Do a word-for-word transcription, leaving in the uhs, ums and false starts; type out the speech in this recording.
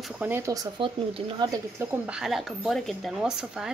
في قناة وصفات نودي. النهارده جبت لكم بحلقة جبارة جدا، وصفه.